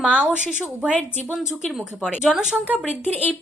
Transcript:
মা ও শিশু উভয়ের জীবন ঝুঁকির মুখে পড়ে। জনসংখ্যা বৃদ্ধির এই